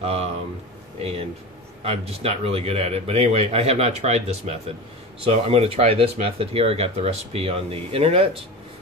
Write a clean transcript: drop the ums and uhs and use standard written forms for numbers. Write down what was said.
And I'm just not really good at it. But anyway, I have not tried this method. So I'm going to try this method here. I got the recipe on the internet.